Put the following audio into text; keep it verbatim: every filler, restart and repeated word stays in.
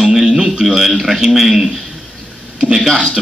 El núcleo del régimen de Castro.